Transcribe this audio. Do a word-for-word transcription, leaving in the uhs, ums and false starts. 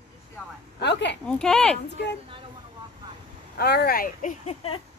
Just yell at me. Okay. Okay. Sounds good. And I don't want to walk by. All right.